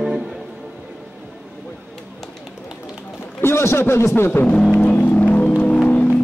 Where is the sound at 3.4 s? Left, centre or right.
Left.